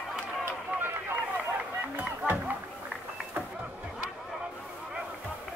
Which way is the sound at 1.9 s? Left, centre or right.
Right.